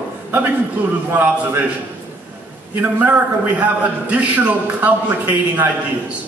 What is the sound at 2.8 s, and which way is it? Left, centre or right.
A man's voice, right.